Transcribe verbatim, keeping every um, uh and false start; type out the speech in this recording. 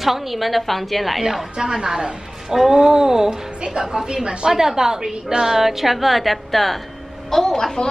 从你们的房间来的。没有，叫他拿的。哦。 See, got coffee machine. What about the travel adapter? Oh, I forgot.